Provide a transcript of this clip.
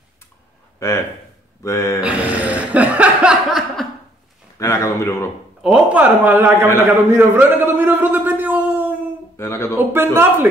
1 εκατομμύριο ευρώ. Όπα ρε μαλάκα, με 1 εκατομμύριο ευρώ, 1 εκατομμύριο ευρώ δεν παίρνει ο Ben Affleck.